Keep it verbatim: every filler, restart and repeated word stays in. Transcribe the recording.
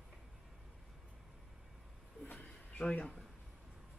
Je regarde pas.